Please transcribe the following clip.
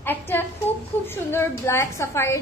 একটা খুব খুব সুন্দর ব্ল্যাক সাফায়ার।